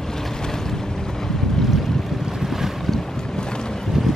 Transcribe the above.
(no speech)